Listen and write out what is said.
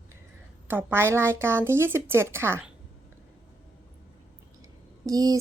ต่อไปรายการที่ 27 ค่ะ